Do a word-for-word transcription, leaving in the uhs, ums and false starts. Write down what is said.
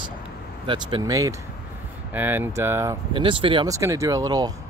That's been made. And uh, in this video, I'm just gonna do a little